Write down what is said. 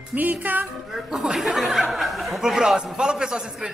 Mica. Vergonha. Vamos pro próximo. Fala pro pessoal se inscrever.